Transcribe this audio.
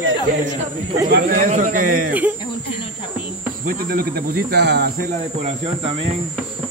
Aparte de eso que Es un chino chapín. Fuiste de los que te pusiste a hacer la decoración también.